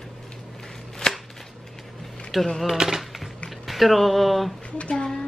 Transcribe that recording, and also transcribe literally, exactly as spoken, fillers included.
Ta-da. Ta-da. Ta-da.